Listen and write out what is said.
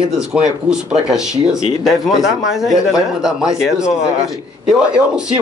Com recurso para Caxias. E deve mandar mais ainda, né? vai Mandar mais, se Deus quiser. Quer dizer, eu anuncio.